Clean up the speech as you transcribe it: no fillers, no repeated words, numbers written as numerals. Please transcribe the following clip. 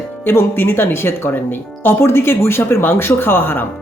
এবং তিনি তা নিষেধ করেননি। অপরদিকে গুইসাপের মাংস খাওয়া হারাম।